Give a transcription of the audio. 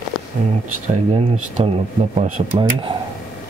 Let's try again. Let's turn off the power supply.